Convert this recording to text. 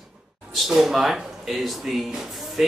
Stone Mine is the